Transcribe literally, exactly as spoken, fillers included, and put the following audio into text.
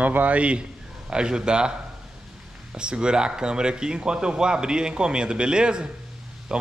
Vai ajudar a segurar a câmera aqui enquanto eu vou abrir a encomenda, beleza? Então.